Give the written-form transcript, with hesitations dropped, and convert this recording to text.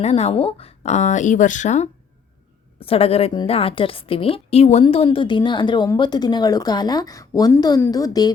ನಾವು ಈ ವರ್ಷ ಸಡಗರದಿಂದ ಆಚರಿಸ್ತೀವಿ. ಈ ಒಂದೊಂದು ದಿನ ಅಂದರೆ 9 ದಿನಗಳ ಕಾಲ ಒಂದೊಂದು.